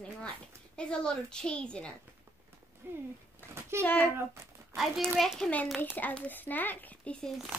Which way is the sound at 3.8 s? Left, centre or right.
Left.